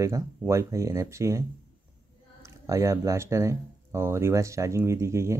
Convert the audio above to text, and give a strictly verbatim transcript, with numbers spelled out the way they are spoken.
Wifi N F C है, I R blaster है और रिवर्स चार्जिंग भी दी गई है।